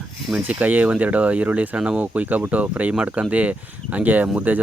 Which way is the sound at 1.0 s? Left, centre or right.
Right.